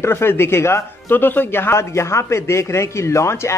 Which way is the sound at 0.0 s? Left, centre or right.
Left.